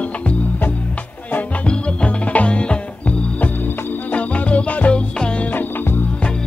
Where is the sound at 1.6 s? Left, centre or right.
Left.